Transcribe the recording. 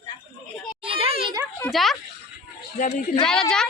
যা যা, যা।